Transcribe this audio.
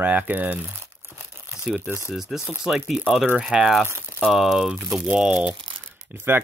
Rack, and let's see what this is. This looks like the other half of the wall. In fact,